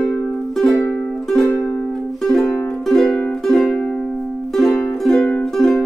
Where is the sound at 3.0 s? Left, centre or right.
Centre.